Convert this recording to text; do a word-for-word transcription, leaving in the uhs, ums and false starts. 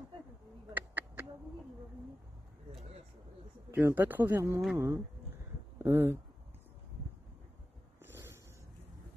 Tu viens pas trop vers moi, hein. Euh.